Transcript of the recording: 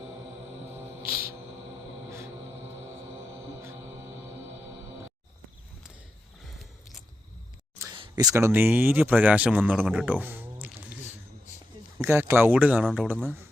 Guys കണ്ടോ, നേരിയ പ്രകാശം വന്നു തുടങ്ങുന്നുണ്ട് കേട്ടോ. നിങ്ങൾക്ക് ആ ക്ലൗഡ് കാണാണ്ടോ അവിടെ നിന്ന്?